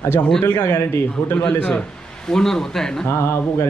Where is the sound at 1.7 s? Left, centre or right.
Centre.